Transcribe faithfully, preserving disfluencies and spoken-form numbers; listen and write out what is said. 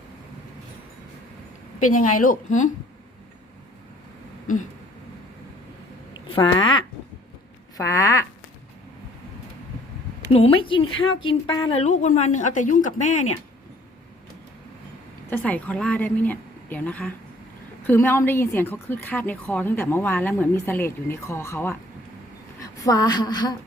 เป็นยังไงลูกหืม อืม ฟ้า ฟ้า หนูไม่กินข้าวกินปลาละลูกวันวันๆหนึ่งเอาแต่ยุ่งกับแม่เนี่ย จะใส่คอล่าได้ไหมเนี่ย เดี๋ยวนะคะ คือแม่อ้อมได้ยินเสียงเขาคืดคาดในคอตั้งแต่เมื่อวานแล้วเหมือนมีเสลดอยู่ในคอเขาอะ ฟ้า